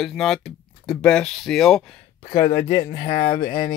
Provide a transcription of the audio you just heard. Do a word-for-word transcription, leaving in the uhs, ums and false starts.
It's not the, the best seal because I didn't have any.